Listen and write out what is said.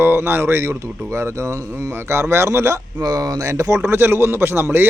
400 എഴുതി കൊടുത്തു വിട്ടു. കാരണം വേറെ ഒന്നുമില്ല, എന്റെ ഫോൾട്ടുള്ള ചിലവ് വന്നു. പക്ഷേ നമ്മൾ ഈ